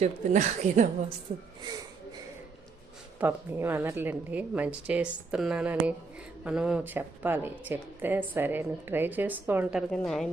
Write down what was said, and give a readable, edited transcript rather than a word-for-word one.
చెప్తే నాకే నవ్వు వస్తుంది. పాపం ఏమనర్లేండి, మంచి చేస్తున్నానని మనం చెప్పాలి. చెప్తే సరే నువ్వు ట్రై చేసుకో అంటారు, కానీ ఆయన.